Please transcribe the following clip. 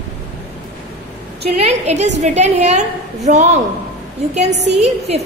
Children, it is written here wrong. You can see.